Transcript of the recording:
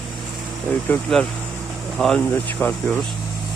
Kökler halinde çıkartıyoruz.